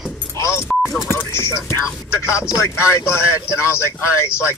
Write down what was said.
All the road is shut down. The cop's like, all right, go ahead. And I was like, all right. So I